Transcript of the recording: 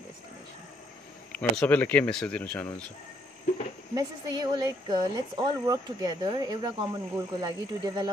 Destination. सबैलाई के message दिन चाहनुहुन्छ? मेसेज त यही हो, like, let's all work together एउटा कमन गोलको लागि टु डेभलप।